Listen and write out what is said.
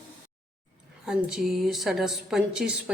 ہاں جی، ساڈا سپنجی۔